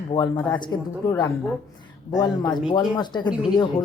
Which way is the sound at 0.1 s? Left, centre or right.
Centre.